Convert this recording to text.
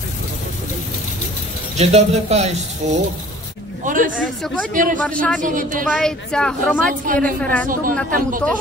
Dzień dobry Państwu. Сьогодні у Варшаві відбувається громадський референдум на тему того,